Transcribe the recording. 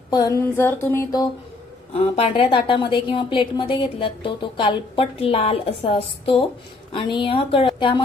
पण जर तुम्ही तो पांढऱ्या ताटामध्ये किंवा प्लेटमध्ये घेतलात तो कालपट लाल असा असतो आणि त्यामध्ये.